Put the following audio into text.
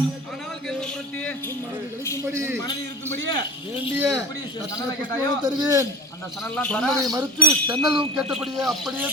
ஆனால் கேள்வி உன் மனது கழிக்கும்படி மனதில் இருக்கும்படியே வேண்டிய எப்படி சணலை கேட்டாயோ தருவேன். அந்த சணல்லாம் தர சொன்னதை மறுத்து சென்னலும் கேட்டபடியே அப்படியே.